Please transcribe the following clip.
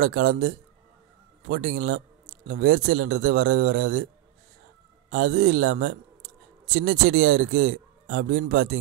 கலந்து போட்டிங்கன்னா வேர்ச்சல்ன்றது வரவே வராது. அது இல்லாமல் சின்ன செடியாக இருக்குது அப்படின்னு பார்த்தீங்க.